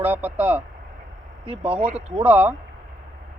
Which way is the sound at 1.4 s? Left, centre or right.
Right.